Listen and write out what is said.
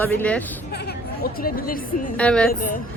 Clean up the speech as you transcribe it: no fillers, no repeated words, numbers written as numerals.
Olabilir. Oturabilirsiniz Evet. dedi.